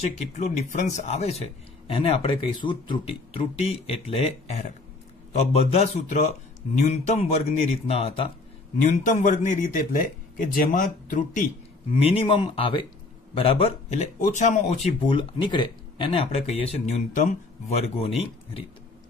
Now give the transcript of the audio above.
કેટલો ડિફરન્સ આવે છે એને આપણે કહીશું ત્રુટિ. ત્રુટિ એટલે એરર. તો આ બધા સૂત્ર ન્યૂનતમ વર્ગની રીતના હતા. ન્યૂનતમ વર્ગની રીત એટલે કે જેમાં ત્રુટિ મિનિમમ આવે, બરાબર, એટલે ઓછામાં ઓછી ભૂલ નીકળે એને આપણે કહીએ છીએ ન્યૂનતમ વર્ગોની રીત.